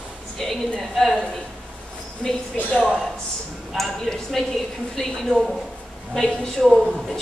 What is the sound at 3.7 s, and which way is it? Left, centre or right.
A woman's voice, centre.